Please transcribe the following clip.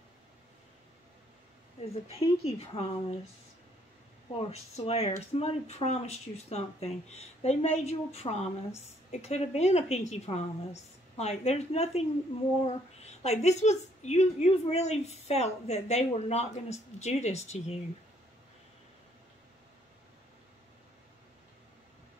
There's a pinky promise or swear. Somebody promised you something. They made you a promise. It could have been a pinky promise. Like, there's nothing more. Like, this was, you really felt that they were not going to do this to you.